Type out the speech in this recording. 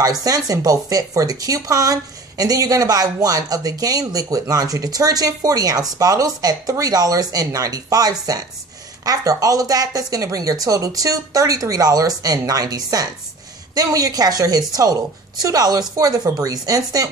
And both fit for the coupon. And then you're going to buy one of the Gain Liquid Laundry Detergent 40-ounce bottles at $3.95. After all of that, that's going to bring your total to $33.90. Then when your cashier hits total, $2 for the Febreze Instant,